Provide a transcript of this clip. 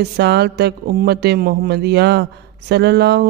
साल तक उम्मत मोहम्मदिया सल्लल्लाहु।